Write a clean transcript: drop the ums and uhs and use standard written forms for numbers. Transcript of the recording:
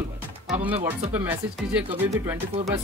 आप हमें व्हाट्सएप पे मैसेज कीजिए, कभी भी 24/7।